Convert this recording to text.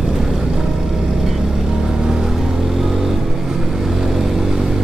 (no speech)